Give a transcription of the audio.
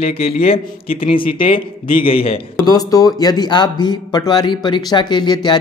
के लिए कितनी सीटें दी गई है। तो दोस्तों, यदि आप भी पटवारी परीक्षा के लिए तैयारी